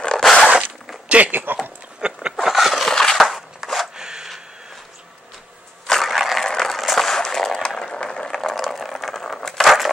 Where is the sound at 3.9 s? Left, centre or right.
Centre.